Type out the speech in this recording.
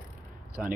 It's on.